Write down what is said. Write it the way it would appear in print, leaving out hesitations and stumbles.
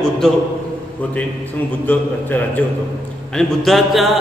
बुद्ध होते, सर्व बुद्धाचं राज्य होतं आणि बुद्धाच्या.